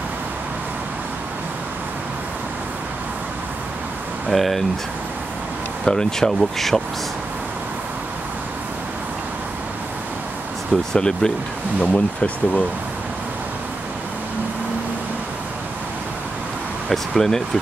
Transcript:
And parent-child workshops to celebrate the Moon Festival. Esplanade.